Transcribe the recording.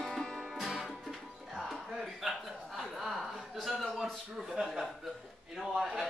Yeah. Just have that one screw up there in the middle. You know, I.